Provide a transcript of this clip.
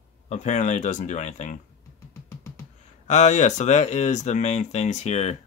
Apparently it doesn't do anything. Yeah, so that is the main things here.